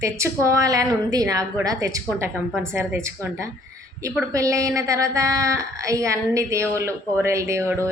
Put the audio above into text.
తెచ్చుకోవాలని ఉంది నాకు కూడా, తెచ్చుకుంటా, కంపల్సరీ తెచ్చుకుంటా. ఇప్పుడు పెళ్ళయిన తర్వాత ఇక అన్ని దేవుళ్ళు, కోరేలు దేవుడు.